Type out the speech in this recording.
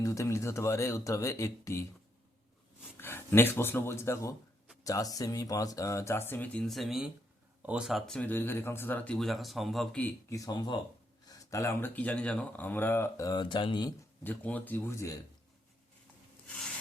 বিন্দুতে মিলিত হতে পারে? উত্তর হবে একটি। নেক্সট প্রশ্ন বলছে দেখো, 4 semi, 5, 4 semi, 3 semi ও 7 সেমি দৈর্ঘ্যের রেখাংশ দ্বারা ত্রিভুজ আঁকা সম্ভব কি? কি সম্ভব? তাহলে আমরা কি জানি জানো? আমরা জানি যে কোনো ত্রিভুজের